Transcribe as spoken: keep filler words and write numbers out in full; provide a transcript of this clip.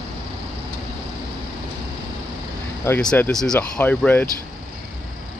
Like I said, this is a hybrid.